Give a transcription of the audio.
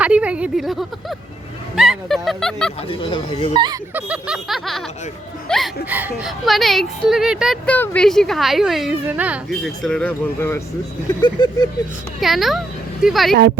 গাড়ি ভেঙে দিল। মানে এক্সেলারেটর তো বেশি হাই হয়ে গেছে না? এক্সেলেটর বলতে পারছিস। কেন তুই বাড়ি? তারপর।